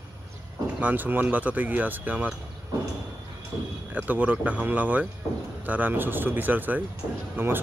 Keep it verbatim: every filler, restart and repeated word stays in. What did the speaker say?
মান সম্মান বাঁচাতে গিয়ে আজকে আমার এত বড় একটা হামলা হয়, তারা আমি সুষ্ঠু বিচার চাই। নমস্কার।